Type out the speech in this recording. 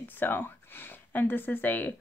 So, and this is a